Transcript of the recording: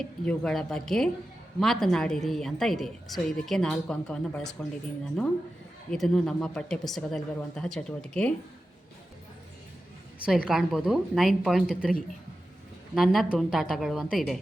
ಇವುಗಳ ಬಗ್ಗೆ ಮಾತನಾಡಿರಿ ಅಂತ ಇದೆ. ಸೊ ಇದಕ್ಕೆ 4 ಅಂಕವನ್ನು ಬಳಸ್ಕೊಂಡಿದ್ದೀನಿ ನಾನು. ಇದನ್ನು ನಮ್ಮ ಪಠ್ಯಪುಸ್ತಕದಲ್ಲಿ ಬರುವಂತಹ ಚಟುವಟಿಕೆ. ಸೊ ಇಲ್ಲಿ ಕಾಣ್ಬೋದು, 9.3 ನನ್ನ ತುಂಟಾಟಗಳು ಅಂತ ಇದೆ.